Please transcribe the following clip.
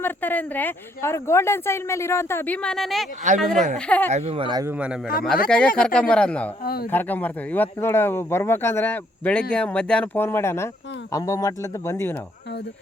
ಬರ್ತಾರೆ ಅಂದ್ರೆ ಅವ್ರ ಗೋಲ್ಡನ್ ಸಾಯಿಲ್ ಮೇಲೆ ಇರುವಂತ ಅಭಿಮಾನನೇ. ಅಭಿಮಾನ, ಅಭಿಮಾನ, ಅಭಿಮಾನ ಮೇಡಮ್. ಅದಕ್ಕಾಗೆ ಕರ್ಕೊಂಬರೋದು ನಾವು, ಕರ್ಕೊಂಬರ್ತೀವಿ. ಇವತ್ತು ನೋಡ, ಬರ್ಬೇಕಂದ್ರೆ ಬೆಳಿಗ್ಗೆ ಮಧ್ಯಾಹ್ನ ಫೋನ್ ಮಾಡ್ಯಾನ, ಅಂಬ ಮಟ್ಲದ್ದು ಬಂದೀವಿ ನಾವು. ಹೌದು.